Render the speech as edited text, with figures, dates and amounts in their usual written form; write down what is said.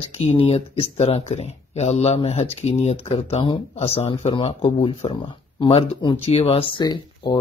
की नियत इस तरह करें, या अल्लाह मैं हज की नियत करता हूँ, आसान फरमा, कबूल फरमा। मर्द ऊंची आवाज़ से और।